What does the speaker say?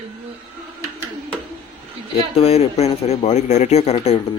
Earth wire ఎప్పుడైనా సరే బాడీకి డైరెక్ట్గా కనెక్ట్ అయి ఉంటుంది.